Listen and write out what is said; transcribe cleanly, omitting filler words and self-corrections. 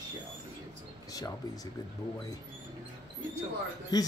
Shelby's a good boy. He's